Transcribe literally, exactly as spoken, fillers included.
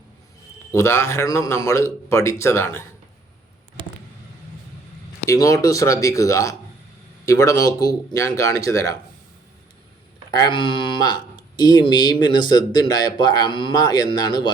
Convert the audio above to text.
ഉദാഹരണം നമ്മൾ പഠിച്ചതാണ്. ഇങ്ങോട്ട് ശ്രദ്ധിക്കുക. ഇവിടെ നോക്കൂ, ഞാൻ കാണിച്ചു തരാം. അമ്മ, ഈ മീമിന് ശ്രദ്ധ ഉണ്ടായപ്പോൾ അമ്മ എന്നാണ്.